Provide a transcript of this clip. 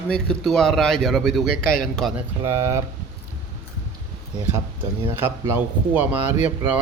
นี่คือตัวอะไร เดี๋ยวเราไปดูใกล้ๆกันก่อนนะครับ นี่ครับตัวนี้นะครับเราคั่วมาเรียบร้อย